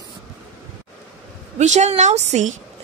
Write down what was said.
We shall now see